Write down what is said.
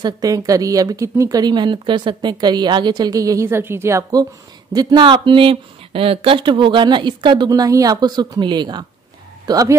सकते हैं करिए, अभी कितनी कड़ी मेहनत कर सकते हैं करिए, आगे चल के यही सब चीज़ें आपको, जितना आपने कष्ट भोगा ना, इसका दुगना ही आपको सुख मिलेगा। तो अभी।